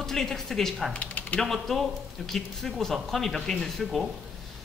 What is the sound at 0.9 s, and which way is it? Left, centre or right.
Mechanisms, left.